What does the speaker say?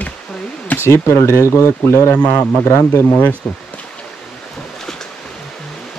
Sí, pero el riesgo de culebra es más grande, Modesto.